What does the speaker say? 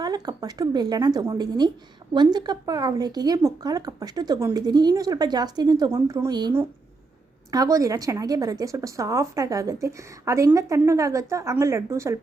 ಕಪ್ಪಷ್ಟು ಬೆಲ್ಲನ ತೊಗೊಂಡಿದ್ದೀನಿ. 1 ಕಪ್ ಅವಲಕ್ಕಿಗೆ 3/4 ಕಪ್ಪಷ್ಟು ತೊಗೊಂಡಿದ್ದೀನಿ. ಇನ್ನೂ ಸ್ವಲ್ಪ ಜಾಸ್ತಿನೂ ತೊಗೊಂಡ್ರೂ ಏನೂ ಆಗೋದಿಲ್ಲ, ಚೆನ್ನಾಗೇ ಬರುತ್ತೆ. ಸ್ವಲ್ಪ ಸಾಫ್ಟಾಗಿ ಆಗುತ್ತೆ. ಅದು ಹೆಂಗೆ ತಣ್ಣಗಾಗುತ್ತೋ ಹಂಗೆ ಲಡ್ಡು ಸ್ವಲ್ಪ.